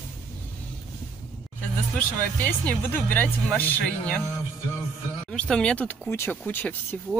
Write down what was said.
Сейчас дослушиваю песню и буду убирать в машине. Потому что у меня тут куча-куча всего.